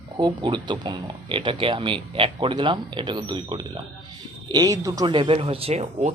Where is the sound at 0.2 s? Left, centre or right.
Centre.